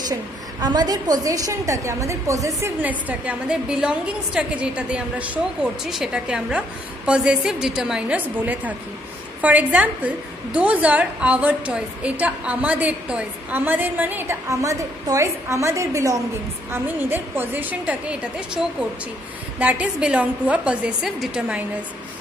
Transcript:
আমাদের পজেশনটাকে, আমাদের পজেসিভনেসটাকে, আমাদের বিলঙ্গিংসটাকে যেটা দিয়ে আমরা শো করছি, সেটাকে আমরা পজেসিভ ডিটারমাইনার্স বলে থাকি। For example, those are our toys. এটা আমাদের টয়েস। আমাদের মানে এটা আমাদের টয়েস, আমাদের বিলঙ্গিংস। আমি নিজের পজেশনটাকে এটাতে শো করছি। That is belong to a possessive determiners.